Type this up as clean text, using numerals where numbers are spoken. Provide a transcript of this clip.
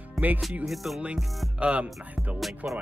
Make sure you hit the link, not hit the link, what am I